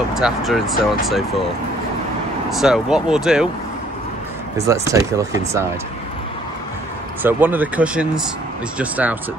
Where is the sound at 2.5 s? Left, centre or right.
Centre.